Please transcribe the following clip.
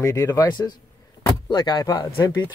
Media devices like iPods, MP3.